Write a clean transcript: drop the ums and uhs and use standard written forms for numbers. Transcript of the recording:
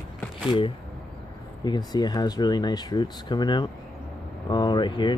Here, you can see it has really nice roots coming out all right here.